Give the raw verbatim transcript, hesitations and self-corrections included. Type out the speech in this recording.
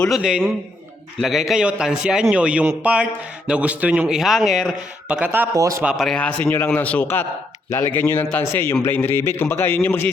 Din, lagay kayo, tansian nyo yung part na gusto nyong ihanger. Pagkatapos, paparehasin nyo lang ng sukat. Lalagyan nyo ng tanse, yung blind rivet. Kumbaga, yun yung magsisilbi.